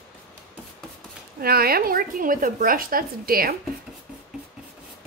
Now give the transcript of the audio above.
Now I am working with a brush that's damp.